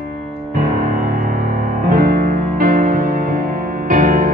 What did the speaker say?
(no speech)